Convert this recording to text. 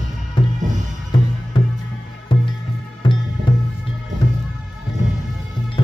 (no speech)